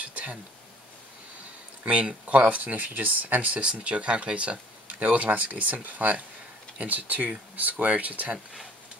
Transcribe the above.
Of 10. I mean, quite often if you just enter this into your calculator, they'll automatically simplify it into 2 square root of 10.